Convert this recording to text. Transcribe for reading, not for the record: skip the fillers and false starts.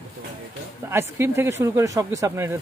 Ice cream থেকে শুরু করে সবকিছু আপনার এটা।